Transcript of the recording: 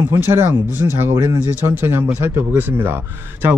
본 차량 무슨 작업을 했는지 천천히 한번 살펴보겠습니다. 자,